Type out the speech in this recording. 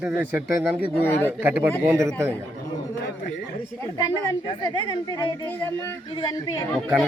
Set అయిన దానికి కట్టి పట్టుకొని తిరుగుతుంది ఇంకా. కన్ను కనిపిస్తుందే? కనిపించదు. ఇది కనిపించదు. ఒక కన్ను.